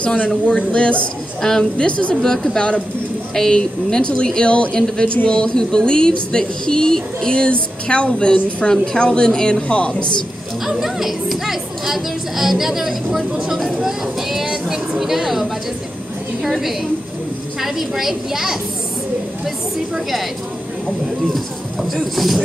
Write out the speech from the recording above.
On an award list. This is a book about a mentally ill individual who believes that he is Calvin from Calvin and Hobbes. Oh, nice, nice. There's another important children's book, and Things We Know by Jessica Kirby. How to Be Brave, yes. But super good.